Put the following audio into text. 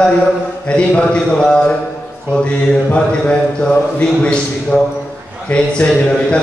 Ed in particolare col Dipartimento Linguistico che insegna l'unità.